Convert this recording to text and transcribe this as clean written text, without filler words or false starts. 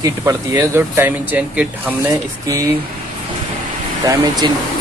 Kit पड़ती है जो timing chain kit, हमने इसकी टाइमिंग चेन।